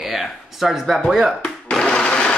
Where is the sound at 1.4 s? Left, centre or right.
Centre.